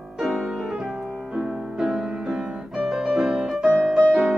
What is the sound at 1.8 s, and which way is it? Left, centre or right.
Music, centre.